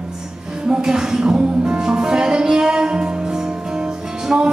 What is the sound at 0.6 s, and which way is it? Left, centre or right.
Music, centre.